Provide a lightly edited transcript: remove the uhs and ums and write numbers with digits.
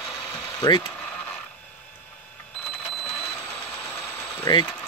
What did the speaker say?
Brake. Brake.